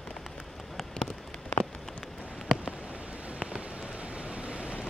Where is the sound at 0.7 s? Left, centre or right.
Centre.